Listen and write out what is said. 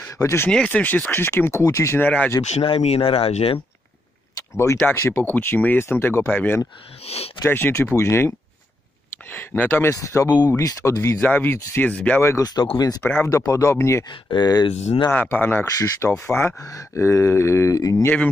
Chociaż nie chcę się z Krzyśkiem kłócić na razie, przynajmniej na razie, bo i tak się pokłócimy, jestem tego pewien, wcześniej czy później. Natomiast to był list od widza, widz jest z Białegostoku, więc prawdopodobnie zna pana Krzysztofa. Nie wiem,